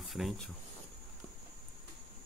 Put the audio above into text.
Frente, ó.